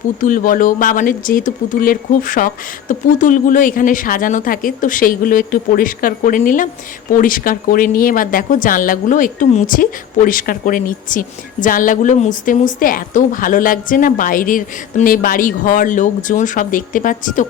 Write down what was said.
পুতুল বলো, বাবানের যেহেতু পুতুলের খুব শখ, তো পুতুলগুলো এখানে সাজানো থাকে, তো সেইগুলো একটু পরিষ্কার করে নিলাম। পরিষ্কার করে নিয়ে এবার দেখো জানলাগুলো একটু মুছে পরিষ্কার করে নিচ্ছি। জানলাগুলো মুছতে মুছতে এত ভালো লাগছে না, বাইরের মানে বাড়ি ঘর লোকজন সব দেখতে পাচ্ছি, তো।